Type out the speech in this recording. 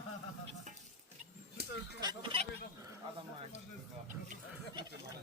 Adam ma jakieś kurwa.